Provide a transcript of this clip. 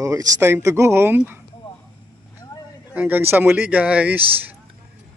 So it's time to go home. Hanggang sa muli, guys.